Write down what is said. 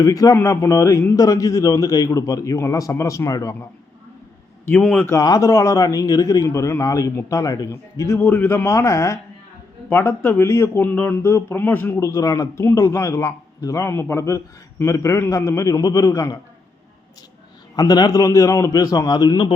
விக்ரம் என்ன பண்ணுவார், இந்த ரஞ்சித்திட்ட வந்து கை கொடுப்பார். இவங்கெல்லாம் சமரசமாகிடுவாங்க. இவங்களுக்கு ஆதரவாளராக நீங்கள் இருக்கிறீங்க பாருங்கள், நாளைக்கு முட்டாள் ஆகிடுங்க. இது ஒரு விதமான படத்தை வெளியே கொண்டு வந்து ப்ரொமோஷன் கொடுக்குறான தூண்டல் தான் இதெல்லாம். இதெல்லாம் நம்ம பல பேர் இந்த மாதிரி பிரவீன்காந்த் மாதிரி ரொம்ப பேர் இருக்காங்க. அந்த நேரத்தில் வந்து எதனா ஒன்று பேசுவாங்க, அது இன்னும்.